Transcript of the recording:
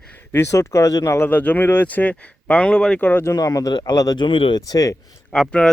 Resort করার জন্য আলাদা জমি রয়েছে, বাংলো বাড়ি করার জন্য আমাদের আলাদা জমি রয়েছে। আপনারা।